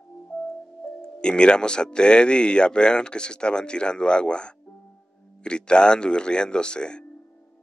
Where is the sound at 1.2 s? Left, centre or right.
Centre.